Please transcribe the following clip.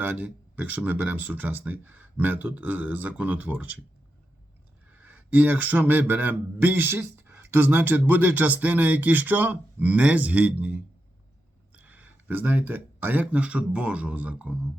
Раді, якщо ми беремо сучасний метод законотворчий. І якщо ми беремо більшість, то значить буде частина, які що? Не згідні. Ви знаєте, а як насчет Божого закону?